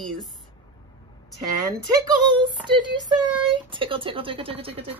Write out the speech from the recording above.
10 tickles, did you say? Tickle, tickle, tickle, tickle, tickle, tickle.